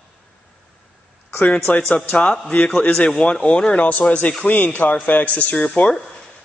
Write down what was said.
Clearance lights up top. Vehicle is a one owner and also has a clean Carfax history report.